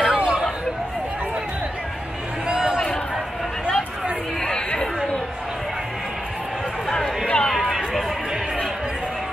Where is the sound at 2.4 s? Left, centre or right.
Centre.